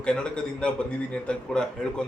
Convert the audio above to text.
ಕರ್ನಾಟಕದಿಂದ ಬಂದಿದ್ದೀನಿ ಅಂತ ಕೂಡ ಹೇಳ್ಕೊಂಡು.